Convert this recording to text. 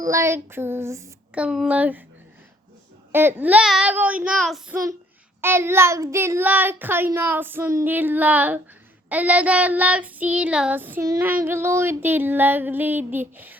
Kız kalır. Eller oynasın, eller diller kaynasın diller. Eller derler sila, sinler loy diller lidi.